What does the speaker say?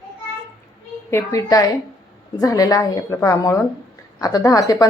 हे पीठ आहे झालेलं आहे आपलं पहा मळून. आता 10 ते